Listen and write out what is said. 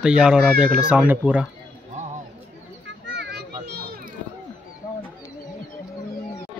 तैयार हो रहा है, देख लो सामने पूरा।